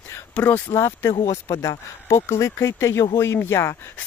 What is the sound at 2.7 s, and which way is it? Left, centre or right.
Speech, left.